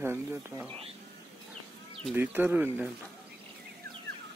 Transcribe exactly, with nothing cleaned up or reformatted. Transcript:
Litar.